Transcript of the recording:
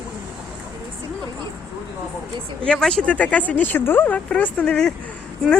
Всім привіт. Я бачу, ти така сьогодні чудова, просто не.